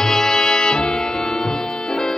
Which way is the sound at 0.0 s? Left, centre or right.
Centre.